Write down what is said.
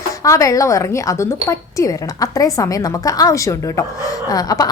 ആ വെള്ളം ഇറങ്ങി അതൊന്ന് പറ്റി വരണം. അത്രയും സമയം നമുക്ക് ആവശ്യമുണ്ട് കേട്ടോ. അപ്പോൾ.